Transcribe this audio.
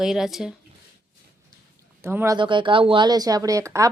કર્યા છે. તો હમણાં તો કંઈક આવું હાલે છે. આપણે એક આ.